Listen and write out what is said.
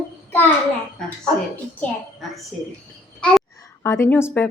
കാണാൻ. ആ, ശരി. ഒട്ടിക്കാൻ. ആ, ശരി. ആദ്യം ന്യൂസ് പേപ്പർ.